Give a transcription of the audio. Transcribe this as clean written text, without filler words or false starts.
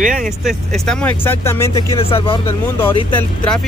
Vean, estamos exactamente aquí en El Salvador del Mundo. Ahorita el tráfico.